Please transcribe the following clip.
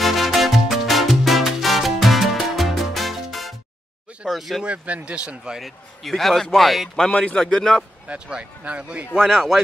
Person. You have been disinvited. You haven't paid. Because why? My money's not good enough? That's right. Now leave. Why not? Why?